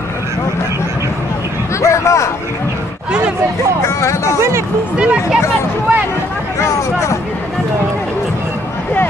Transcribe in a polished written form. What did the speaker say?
Where am I? Quello è Hello. Se la chiama Joel. Go, go.